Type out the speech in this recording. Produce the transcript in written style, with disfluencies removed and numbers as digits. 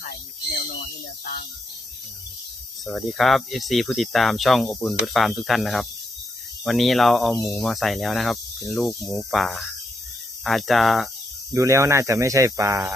ถ่ายแนวนอนหรือแนวตั้ง สวัสดีครับ FC ผู้ติดตามช่องอบอุ่นบุตรฟาร์มทุกท่านนะครับ วันนี้เราเอาหมูมาใส่แล้วนะครับ เป็นลูกหมูป่า อาจจะดูแล้วน่าจะไม่ใช่ป่า